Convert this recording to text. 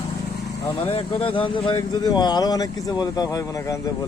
মানে এক কথায় ধরেন যে ভাই যদি আরো অনেক কিছু বলে তা ভাই মনে করেন যে।